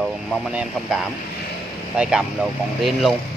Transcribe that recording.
Mong anh em thông cảm. Tay cầm đồ còn riêng luôn.